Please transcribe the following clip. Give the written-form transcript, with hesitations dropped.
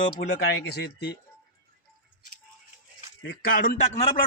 फुलं काय कसे आहेत ते. म्हणजे काढून टाकणारा प्लॉट.